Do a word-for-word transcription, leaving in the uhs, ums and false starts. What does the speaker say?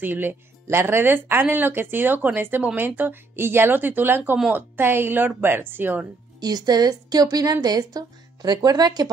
Las redes han enloquecido con este momento y ya lo titulan como Taylor Versión. ¿Y ustedes qué opinan de esto? Recuerda que